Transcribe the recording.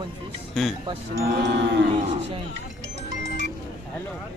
25 590 386. Hello.